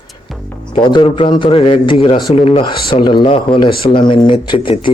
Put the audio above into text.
বদর প্রান্তরের একদিকে রাসূলুল্লাহ সাল্লাল্লাহু আলাইহি সাল্লামের নেতৃত্বে